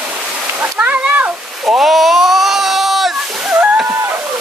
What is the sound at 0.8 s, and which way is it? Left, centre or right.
Speech, right.